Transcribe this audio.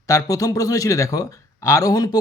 তার প্রথম প্রশ্ন ছিল দেখো, আরোহণ।